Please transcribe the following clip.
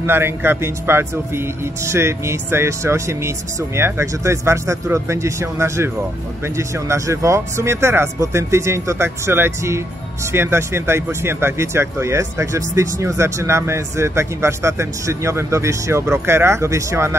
Jedna ręka, 5 palców i 3 miejsca, jeszcze 8 miejsc w sumie. Także to jest warsztat, który odbędzie się na żywo. Odbędzie się na żywo. W sumie teraz, bo ten tydzień to tak przeleci. Święta, święta i po świętach, wiecie jak to jest. Także w styczniu zaczynamy z takim warsztatem trzydniowym. Dowiesz się o brokerach, dowiesz się o